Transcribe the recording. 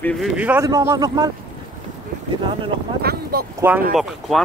Wie war die nochmal? Die Name nochmal? Gwangbok. Gwangbok.